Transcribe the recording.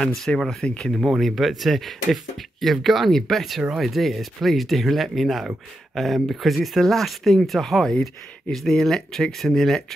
And see what I think in the morning. But if you've got any better ideas, please do let me know, because it's the last thing to hide is the electrics and the electrics.